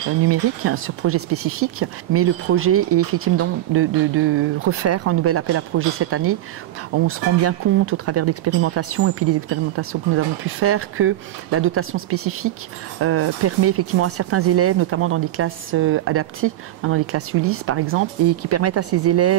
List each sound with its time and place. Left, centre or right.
0.3 s speech: right